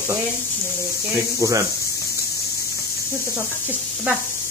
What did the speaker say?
Melkein, melkein. Pikkusen. Nyt se on, siis mä.